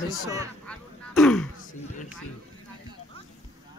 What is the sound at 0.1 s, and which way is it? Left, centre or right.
Speech, centre.